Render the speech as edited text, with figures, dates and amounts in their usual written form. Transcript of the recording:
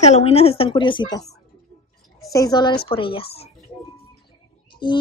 Halloween están curiositas. $6 por ellas. Y